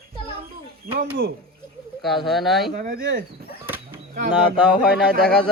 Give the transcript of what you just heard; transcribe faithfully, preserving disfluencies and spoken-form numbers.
লম্বু। কাজ হয় নাই। না, তাও হয় নাই, দেখা।